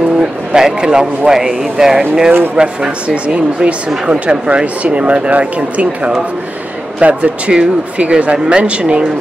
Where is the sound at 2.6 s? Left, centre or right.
Right.